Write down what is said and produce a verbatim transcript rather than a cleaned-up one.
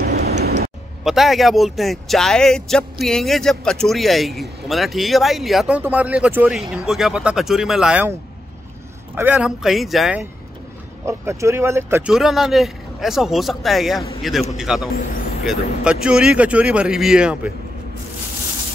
पता है क्या बोलते हैं, चाय जब पियेंगे जब कचौरी आएगी। तो मैंने ठीक है भाई ले आता हूँ तुम्हारे लिए कचौरी। इनको क्या पता कचौरी मैं लाया हूँ। अब यार हम कहीं जाएं और कचौरी वाले कचौरी ना दे, ऐसा हो सकता है क्या? ये देखो दिखाता हूँ, ये देखो कचौरी कचौरी भरी हुई है यहाँ पे।